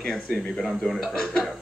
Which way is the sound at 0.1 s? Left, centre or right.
Centre.